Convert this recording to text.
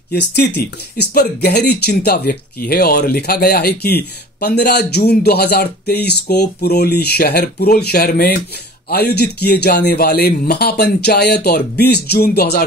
ये स्थिति, इस पर गहरी चिंता व्यक्त की है और लिखा गया है कि 15 जून 2023 को पुरोल शहर में आयोजित किए जाने वाले महापंचायत और 20 जून